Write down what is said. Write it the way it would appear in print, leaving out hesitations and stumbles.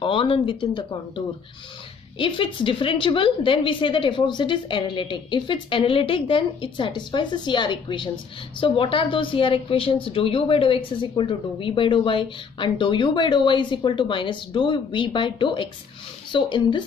On and within the contour. If it's differentiable, then we say that f of z is analytic. If it's analytic, then it satisfies the CR equations. So what are those CR equations? Dou u by dou x is equal to dou v by dou y, and dou u by dou y is equal to minus dou v by dou x. So in this